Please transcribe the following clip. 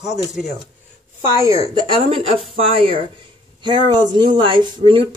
Call this video. Fire, the element of fire heralds new life, renewed.